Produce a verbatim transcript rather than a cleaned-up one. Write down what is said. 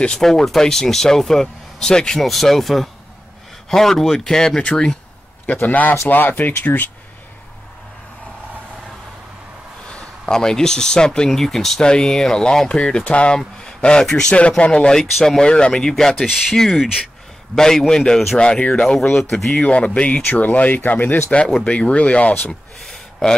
This forward-facing sofa, sectional sofa, hardwood cabinetry, got the nice light fixtures. I mean, this is something you can stay in a long period of time. Uh, if you're set up on a lake somewhere, I mean, you've got this huge bay windows right here to overlook the view on a beach or a lake. I mean, this that would be really awesome. Uh,